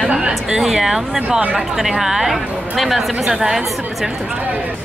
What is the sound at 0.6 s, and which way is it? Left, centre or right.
A woman's voice, centre.